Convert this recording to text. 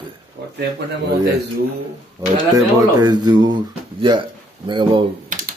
Hotel apa nama? Hotel Zoo. Hotel Zoo. Ya, mek gambar.